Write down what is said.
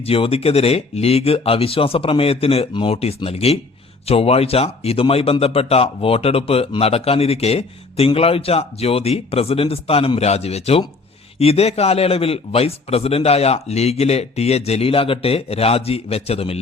ജ്യോതിക്കെതിരെ league അവിശ്വാസ പ്രമേയത്തിന് notice നൽകി. ചൊവ്വാഴ്ച ഇതുമായി ബന്ധപ്പെട്ട വോട്ടെടുപ്പ് നടക്കാനിരിക്കെ തിങ്കളാഴ്ച ജ്യോതി പ്രസിഡന്റ് സ്ഥാനം രാജിവെച്ചു. ഇതേ കാലയളവിൽ വൈസ് പ്രസിഡന്റായ ലീഗിലെ TA ജലീലാകട്ടെ രാജി വെച്ചതുമില്ല.